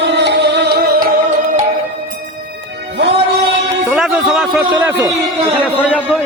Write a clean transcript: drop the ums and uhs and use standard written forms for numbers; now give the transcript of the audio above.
চলে আসো সবাই, চলে আসো, এখানে সরে যাও তো।